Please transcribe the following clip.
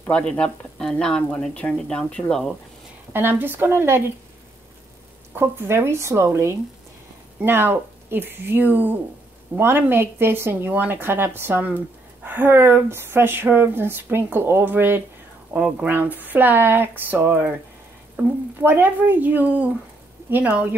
Brought it up, and now I'm going to turn it down to low. And I'm just going to let it cook very slowly. Now, if you want to make this and you want to cut up some herbs, fresh herbs, and sprinkle over it, or ground flax, or whatever you know,